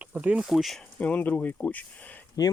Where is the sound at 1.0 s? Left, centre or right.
Centre.